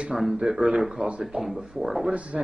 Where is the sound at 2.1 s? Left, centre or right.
Right.